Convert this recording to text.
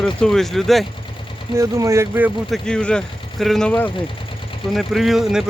Використовуєш людей. Ну, я думаю, якби я був такий вже хреновезний, то не.